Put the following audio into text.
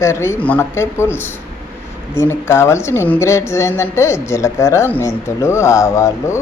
Curry మునక్కాయ పులుసు. దీనికి కావాల్సిన ఇంగ్రీడియంట్స్ ఏంటంటే జీలకర్ర, మెంతులు, ఆవాలు.